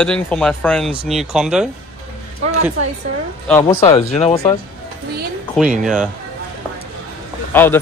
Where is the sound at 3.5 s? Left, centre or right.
Centre.